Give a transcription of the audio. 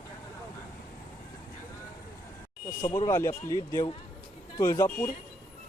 तर समोरून आली आपली देव तुळजापूर.